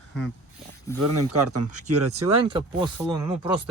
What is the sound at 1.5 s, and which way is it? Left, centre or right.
Speech, right.